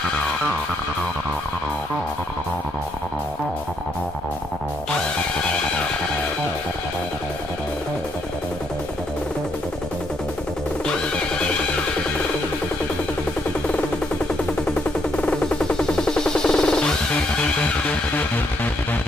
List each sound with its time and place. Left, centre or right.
15.1 s music: left
15.6 s music: centre